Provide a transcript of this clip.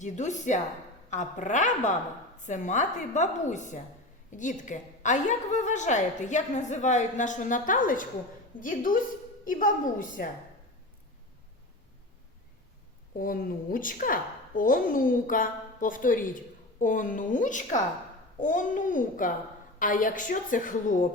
Дідуся, а прабаба – це мати бабуся. Дітки, а як ви вважаєте, як називають нашу Наталочку дідусь і бабуся? Онучка, онука. Повторіть, онучка, онука. А якщо це хлопчик?